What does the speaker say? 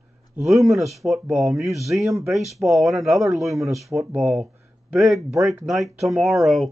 Luminous Football, Museum Baseball, and another Luminous Football. Big break night tomorrow.